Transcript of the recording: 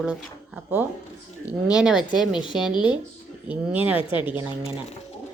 അപ്പോൾ ഇങ്ങനെ വെച്ച് മെഷീനിൽ ഇങ്ങനെ വെച്ചടിക്കണം, ഇങ്ങനെ.